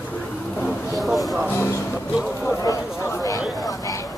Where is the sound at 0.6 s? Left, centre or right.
Centre.